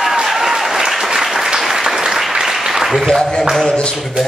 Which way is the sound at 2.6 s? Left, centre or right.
Centre.